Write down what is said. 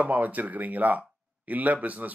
வச்சிருக்கிறீங்களா, இல்ல பிசினஸ்.